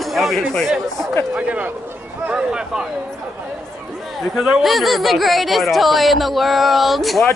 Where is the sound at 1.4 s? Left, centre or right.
Centre.